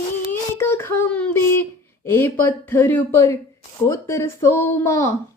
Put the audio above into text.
એક ખંભી, એ પથ્થર પર કોતરશો માં.